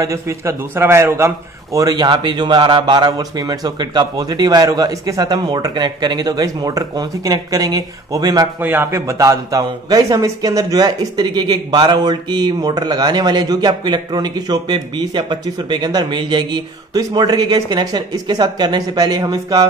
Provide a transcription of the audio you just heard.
जो स्विच का दूसरा वायर होगा और यहाँ पे जो हमारा 12 volt payment socket का पॉजिटिव वायर होगा, इसके साथ हम मोटर कनेक्ट करेंगे। तो गाइस मोटर कौन सी कनेक्ट करेंगे वो भी मैं आपको यहाँ पे बता देता हूँ। गाइस हम इसके अंदर जो है इस तरीके की एक 12 वोल्ट की मोटर लगाने वाले हैं, जो कि आपको इलेक्ट्रॉनिक की शॉप पे 20 या 25 रुपए के अंदर मिल जाएगी। तो इस मोटर के गाइस कनेक्शन इसके साथ करने से पहले हम इसका